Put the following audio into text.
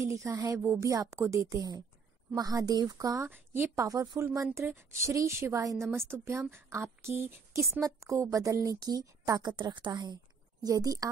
लिखा है वो भी आपको देते हैं। महादेव का ये पावरफुल मंत्र श्री शिवाय नमस्तुभ्यम आपकी किस्मत को बदलने की ताकत रखता है। यदि आप।